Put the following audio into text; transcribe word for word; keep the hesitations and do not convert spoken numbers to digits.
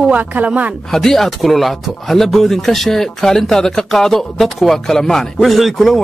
Waa kalamaan. Haddii aad kululaato, halla boodin, ka shee, kaalintaada ka qaado, dadku waa kalamaane. Wixii kula.